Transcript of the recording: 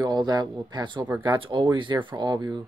All that will pass over. God's always there for all of you.